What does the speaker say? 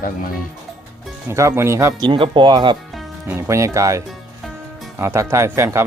ตักใหม่ นี่ครับ มื้อนี้ครับ กินกับพ่อครับ นี่พ่อใหญ่กาย เอาทักทายแฟนคลับ